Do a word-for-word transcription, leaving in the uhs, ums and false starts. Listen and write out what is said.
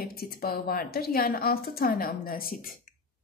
Peptit bağı vardır. Yani altı tane amino asit.